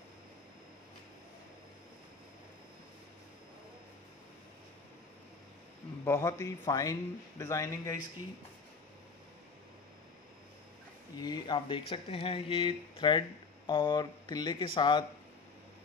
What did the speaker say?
बहुत ही fine designing है इसकी। ये आप देख सकते हैं, ये थ्रेड और तिल्ले के साथ।